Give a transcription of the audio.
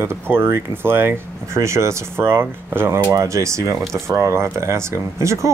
Got the Puerto Rican flag. I'm pretty sure that's a frog. I don't know why JC went with the frog. I'll have to ask him. These are cool.